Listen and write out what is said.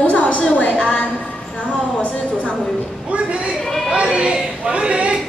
鼓手是维安，然后我是主唱胡玉萍。胡玉萍，欢迎胡玉萍。